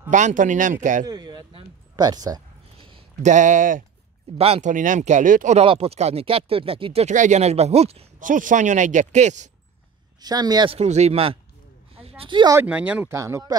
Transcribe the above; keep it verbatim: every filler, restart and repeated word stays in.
Bántani nem kell. Persze. De bántani nem kell őt, oda lapockázni kettőt neki, csak egyenesbe, húsz, szusszanjon egyet, kész. Semmi exkluzív már. Ja, hogy menjen utánuk, persze.